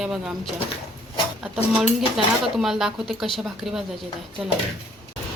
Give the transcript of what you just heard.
बघा आमच्या. आता मळून घेतला ना का तुम्हाला दाखवते कशा भाकरी भाजायच्या त्या. चला.